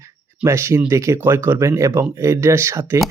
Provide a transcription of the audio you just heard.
Machine দেখে ক্রয় করবেন এবং এটার সাথে।